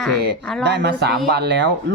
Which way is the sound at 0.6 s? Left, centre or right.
Right.